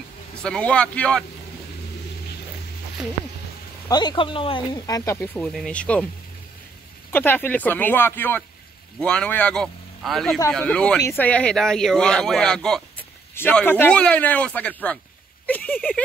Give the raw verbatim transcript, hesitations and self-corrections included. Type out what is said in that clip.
So me walk you out. Only come now and, and tap your phone in it. Come. Cut off your little piece. So me walk you out. Go on where I go. And leave me alone. Piece of your head and here. Go on where I go. Yo, the whole line I house I get pranked.